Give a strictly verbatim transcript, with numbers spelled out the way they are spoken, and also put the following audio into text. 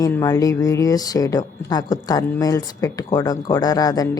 నేను మళ్ళీ వీడియోస్ చేయడం, నాకు థంబ్నెయిల్స్ పెట్టుకోవడం కూడా రాదండి.